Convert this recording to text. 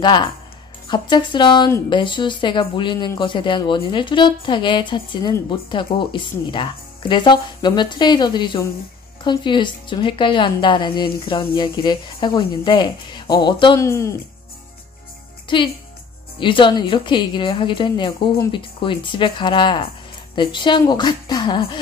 갑작스런 매수세가 몰리는 것에 대한 원인을 뚜렷하게 찾지는 못하고 있습니다. 그래서 몇몇 트레이더들이 좀 confuse, 좀 헷갈려 한다라는 그런 이야기를 하고 있는데 어떤 트윗 유저는 이렇게 얘기를 하기도 했네요. Go home Bitcoin, 집에 가라. 네, 취한 것 같다.